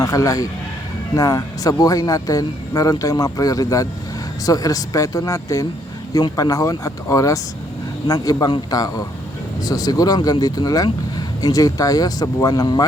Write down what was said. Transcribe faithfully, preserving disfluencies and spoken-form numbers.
Kalahi, na sa buhay natin, meron tayong mga prioridad. So, irespeto natin yung panahon at oras ng ibang tao. So, siguro hanggang dito na lang. Enjoy tayo sa buwan ng March.